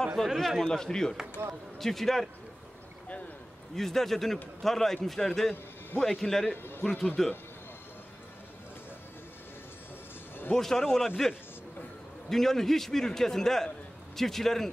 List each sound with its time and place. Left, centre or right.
0.2 s a man's voice: centre
1.4 s speech: right
1.8 s a man's voice: centre
3.7 s a man's voice: centre
10.5 s a man's voice: centre
12.3 s a man's voice: centre